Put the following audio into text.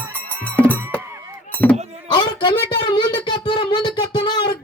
ಅವ್ರ ಕಮಿಟರ್ ಮುಂದಕ್ಕೆ ಹತ್ತಿರ ಮುಂದಕ್ಕೆ ಹತ್ತನ ಅವ್ರ.